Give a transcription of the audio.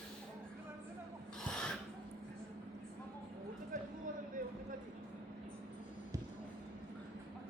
올 때까지 주고받으면 돼, 올 때까지.